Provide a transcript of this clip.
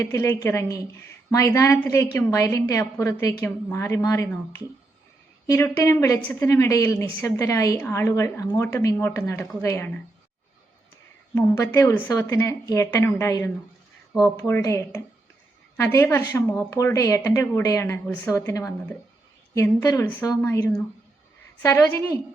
ത്തിലേക്കിറങ്ങി മൈതാനത്തിലേക്കും വയലിന്റെ അപ്പുറത്തേക്കും മാറി മാറി നോക്കി. ഇരുട്ടിനും വെളിച്ചത്തിനുമിടയിൽ നിശബ്ദരായി ആളുകൾ അങ്ങോട്ടും ഇങ്ങോട്ടും നടക്കുകയാണ്. മുമ്പത്തെ ഉത്സവത്തിന് ഏട്ടനുണ്ടായിരുന്നു, ഓപ്പോളുടെ ഏട്ടൻ. അതേ വർഷം ഓപ്പോളുടെ ഏട്ടന്റെ കൂടെയാണ് ഉത്സവത്തിന് വന്നത്. എന്തൊരു ഉത്സവമായിരുന്നു! സരോജിനി!